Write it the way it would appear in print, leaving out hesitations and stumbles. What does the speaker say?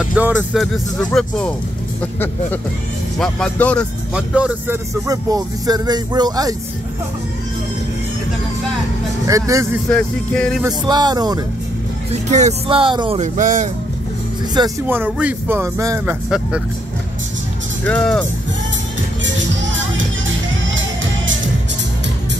My daughter said this is a ripoff. My daughter said it's a ripoff. She said it ain't real ice. And Disney said she can't even slide on it. She can't slide on it, man. She said she want a refund, man. Yeah.